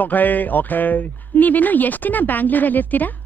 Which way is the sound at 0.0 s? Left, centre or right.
Left.